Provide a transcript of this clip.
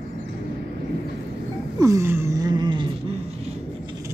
(no speech)